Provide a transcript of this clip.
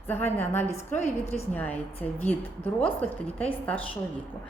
Загальний аналіз крові відрізняється від дорослих та дітей старшого віку.